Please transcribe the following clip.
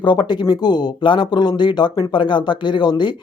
ప్రాపర్టీకి మీకు plan approval ఉంది. డాక్యుమెంట్ పరంగా అంతా క్లియర్గా ఉంది.